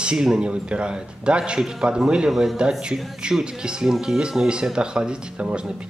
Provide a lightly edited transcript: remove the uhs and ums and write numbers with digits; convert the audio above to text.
Сильно не выпирает. Да, чуть подмыливает, да, чуть-чуть кислинки есть, но если это охладить, это можно пить.